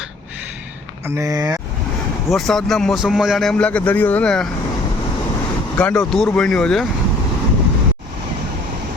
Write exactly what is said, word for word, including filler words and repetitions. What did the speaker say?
અને વરસાદના મોસમમાં જાણે એમ લાગે દરિયો છે ને ગાંડો તૂર બન્યો છે.